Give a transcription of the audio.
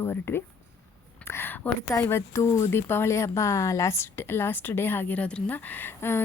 ಹೊರಟ್ವಿ. ಹೊರಡ್ತಾ ಇವತ್ತು ದೀಪಾವಳಿ ಹಬ್ಬ ಲಾಸ್ಟ್ ಡೇ ಆಗಿರೋದ್ರಿಂದ.